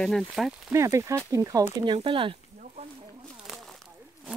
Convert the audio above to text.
นั่นไป แม่ไปพักกินข้าวกินหยังไปล่ะ เดี๋ยวก่อน ให้หัวหน้าแล้วก็ไป อ๋